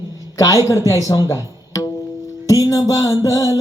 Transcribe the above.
काय करते आई सांगू का? तीन बांधल.